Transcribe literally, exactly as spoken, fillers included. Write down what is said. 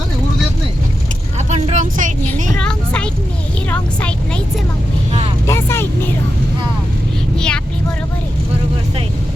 नाही, उडू देत नाही. आपण रॉंग साईडने नाही. रॉंग साईडने, ही रॉंग साईड नाहीच आहे मम्मी. हा. त्या साईडने रॉंग. हा. ही आपली बरोबर आहे. बरोबर साईड.